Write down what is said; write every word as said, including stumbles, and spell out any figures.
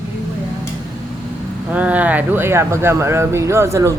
အဲတို့အိမ်ကပကံမရမီတော့စလုံး။